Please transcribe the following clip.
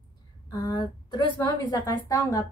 Terus Mama bisa kasih tahu nggak?